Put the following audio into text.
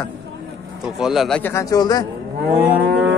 To'qollar. Aka, qancha bo'ldi?